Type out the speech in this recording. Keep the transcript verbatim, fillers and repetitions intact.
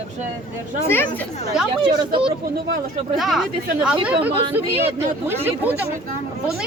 Вже державна Це адміністрація. Я вчора да ми ж тут- запропонувала, щоб Так, розділитися на дві але ви розумієте, команди, одна туди, ми ж будемо, вони.